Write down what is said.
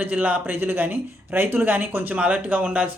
జిల్లా ప్రజలు కానీ రైతులు కానీ కొంచెం అలర్ట్గా ఉండాల్సిన.